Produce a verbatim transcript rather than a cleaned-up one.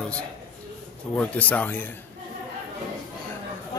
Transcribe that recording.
To work this out here.